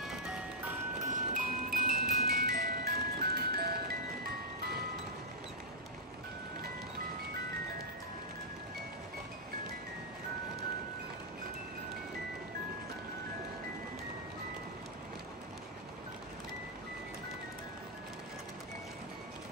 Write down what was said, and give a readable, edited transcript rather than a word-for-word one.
(no speech)